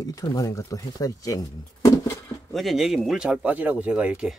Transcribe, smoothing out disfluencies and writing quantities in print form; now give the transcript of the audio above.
이틀 만인가 또 햇살이 쨍. 어제 여기 물 잘 빠지라고 제가 이렇게.